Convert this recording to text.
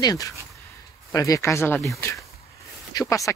Dentro. Para ver a casa lá dentro. Deixa eu passar.